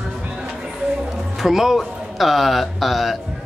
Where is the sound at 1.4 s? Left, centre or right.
Centre.